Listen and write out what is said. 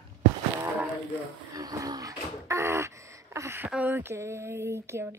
Okay, killed.